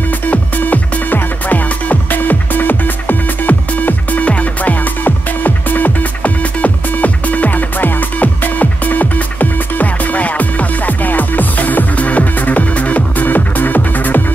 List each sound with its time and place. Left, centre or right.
0.3 s music: left
4.2 s music: left
5.0 s music: left